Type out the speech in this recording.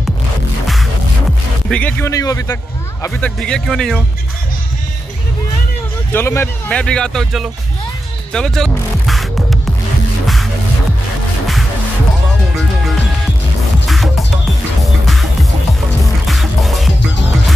भीगे क्यों नहीं हो अभी तक? अभी तक भीगे क्यों नहीं हो? चलो मैं भिगाता हूँ, चलो चलो चलो।